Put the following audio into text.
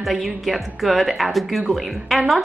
That you get good at Googling. And not